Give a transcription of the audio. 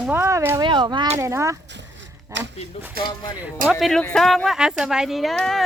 ว่าแววๆ มาเลยเนาะ ปิ่นลูกซองมาเนี่ย โอ้ เป็นลูกซองว่า อ่ะ สบายดีเด้